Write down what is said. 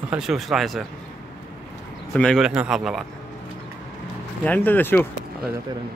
خلينا نشوف ايش راح يصير. مثل ما يقول احنا وحظنا بعد. يعني انت شوف هذا يطير هنا.